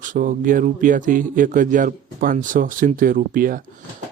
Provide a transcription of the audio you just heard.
111 રૂપિયાથી 1570 રૂપિયા.